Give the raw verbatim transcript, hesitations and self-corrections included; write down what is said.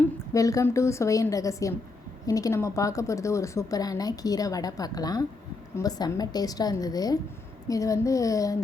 Welcome to சுவையின் ரகசியம். இன்றைக்கி நம்ம பார்க்க போகிறது ஒரு சூப்பரான கீரை வடை பார்க்கலாம். ரொம்ப செம்ம டேஸ்ட்டாக இருந்தது. இது வந்து.